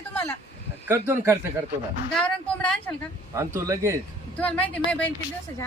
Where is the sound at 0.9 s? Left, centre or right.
Centre.